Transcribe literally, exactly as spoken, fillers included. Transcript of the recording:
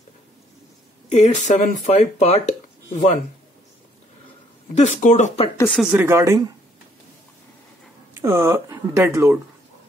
eight seven five part one. This code of practice is regarding uh, dead load.